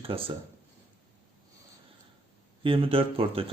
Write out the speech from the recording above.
Kasa. 24 portakal.